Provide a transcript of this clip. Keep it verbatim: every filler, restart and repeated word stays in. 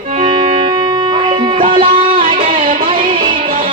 चला गे बाई.